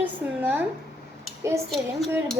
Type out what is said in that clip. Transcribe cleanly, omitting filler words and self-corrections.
Şurasından göstereyim. Böyle.